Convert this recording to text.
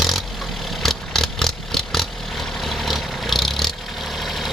(no speech)